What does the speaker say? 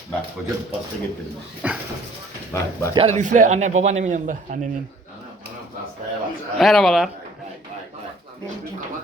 Bak koca bir pasta getirmiş. Bak bak. Gel üfle anne, babaannemin yanında. Annenin. Anam anam pastaya bak. Merhabalar. Vay vay vay.